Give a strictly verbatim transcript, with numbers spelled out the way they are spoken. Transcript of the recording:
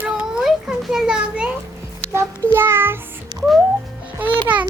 Strój kąpielowy do piasku i ręcznik.